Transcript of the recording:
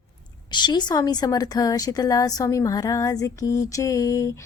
Shri Swami Samarth Sheetaldas Swami Maharaj की जय.